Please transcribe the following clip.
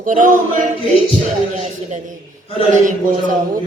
부끄러움을 개의치 아니하시더니 하나님 보좌.